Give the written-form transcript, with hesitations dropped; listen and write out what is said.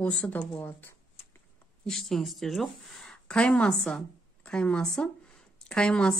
Осы да болады, ештеңесі де жоқ. Каймасы.